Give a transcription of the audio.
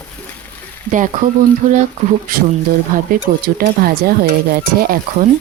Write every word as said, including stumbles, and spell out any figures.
দেখো বন্ধুরা, খুব সুন্দরভাবে কচুটা ভাজা হয়ে গেছে। এখন।